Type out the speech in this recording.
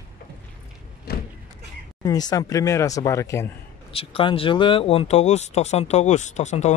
Nissan Примерасы бар экен. Чыккан жылы 1999, 99.